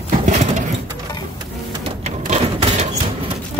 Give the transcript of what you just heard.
(no speech)